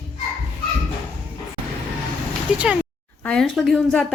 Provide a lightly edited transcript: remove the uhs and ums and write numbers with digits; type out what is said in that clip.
किती छान. आयांशला घेऊन जाता.